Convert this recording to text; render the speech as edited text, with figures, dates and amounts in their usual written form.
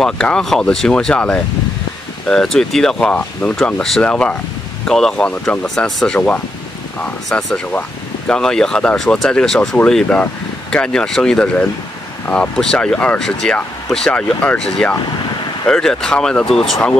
话，刚好的情况下来，最低的话能赚个10来万，高的话能赚个30-40万，啊，30-40万。刚刚也和大家说，在这个小树林里边干这生意的人啊，不下于20家，不下于20家，而且他们呢都是全国。